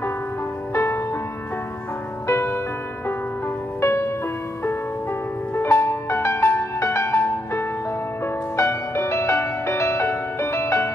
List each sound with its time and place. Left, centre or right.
0.7 s music: left
2.2 s music: left
3.8 s music: left
5.6 s music: left